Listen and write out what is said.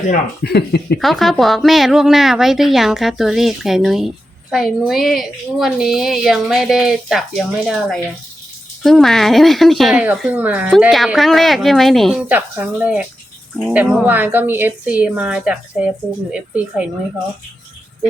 พี่น้อง เขาบอกแม่ล่วงหน้าไว้หรือยังคะตัวเลขไข่นุ้ย ไข่นุ้ยงวดนี้ยังไม่ได้จับยังไม่ได้อะไรอ่ะ เพิ่งมาใช่ไหมนี่ ใช่ค่ะเพิ่งมา เพิ่งจับครั้งแรกใช่ไหมนี่ เพิ่งจับครั้งแรก แต่เมื่อวานก็มี FC มาจากชัยภูมิอยู่ FC ไข่นุ้ยเขา